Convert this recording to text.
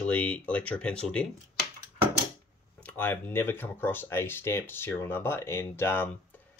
Electro penciled in. I have never come across a stamped serial number, and